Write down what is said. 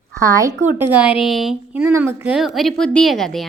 Hi കൂട്ടുകാരെ, ഇന്ന് നമുക്ക് ഒരു പുതിയ കഥയാണ്.